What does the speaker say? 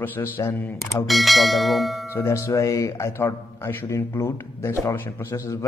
Process and how to install the ROM. So that's why I thought I should include the installation process as well.